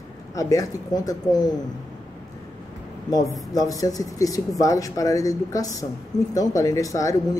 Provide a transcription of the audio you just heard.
Aberto e conta com 975 vagas para a área da educação. No entanto, além dessa área, o município